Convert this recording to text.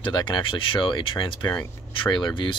That can actually show a transparent trailer view.